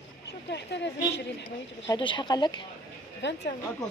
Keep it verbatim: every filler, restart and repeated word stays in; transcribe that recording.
شوف، حتى لازم نشري الحوايج باش. هادو شحال قال لك؟ خمسة وعشرين.